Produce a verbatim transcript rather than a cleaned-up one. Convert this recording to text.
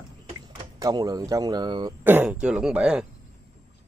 Công lượng trong là chưa lũng bể.